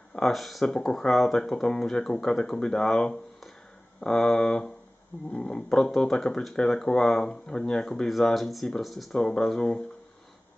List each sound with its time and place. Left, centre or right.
0.2 s speech: centre